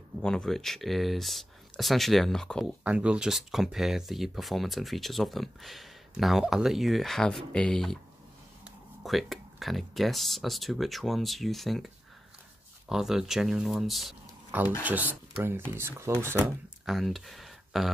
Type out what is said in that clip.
One of which is essentially a knockoff, and we'll just compare the performance and features of them. Now, I'll let you have a quick kind of guess as to which ones you think are the genuine ones. I'll just bring these closer and